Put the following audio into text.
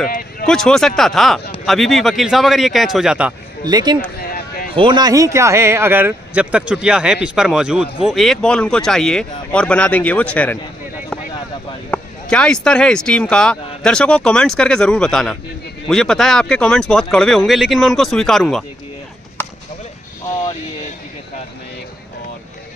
कुछ हो सकता था अभी भी वकील साहब अगर ये कैच हो जाता, लेकिन होना ही क्या है अगर जब तक चुटिया है पिच पर मौजूद, वो एक बॉल उनको चाहिए और बना देंगे वो 6 रन। क्या स्तर है इस टीम का, दर्शकों कमेंट्स करके ज़रूर बताना। मुझे पता है आपके कमेंट्स बहुत कड़वे होंगे, लेकिन मैं उनको स्वीकारूंगा। और ये इसी के साथ में एक और।